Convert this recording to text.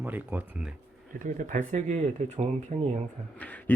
마리일 것 같은데. 그래도 발색이 되게 좋은 편이에요, 항상. 이